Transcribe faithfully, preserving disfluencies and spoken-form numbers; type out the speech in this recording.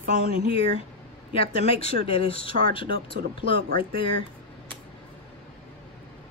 Phone in here. You have to make sure that it's charged up to the plug right there.